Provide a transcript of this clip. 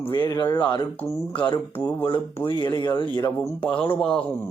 வேர்கள் அறுக்கும் கருப்பு வெளுப்பு எலிகள் இரவும் பகலுமாகும்.